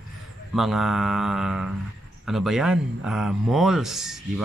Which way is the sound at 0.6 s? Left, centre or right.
Centre.